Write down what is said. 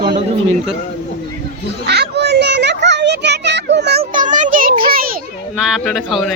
आपण आहे ना खाऊ इथं टाकू, मग तो म्हणजे खाईल. नाही, आपल्याकडे खाऊ नाही.